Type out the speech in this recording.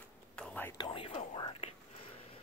The light don't even work.